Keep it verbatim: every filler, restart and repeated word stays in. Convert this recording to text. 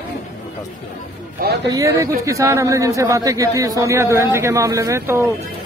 बर्खास्त किया। तो ये भी कुछ किसान हमने जिनसे बातें की थी सोनिया दुहन जी के मामले में, तो।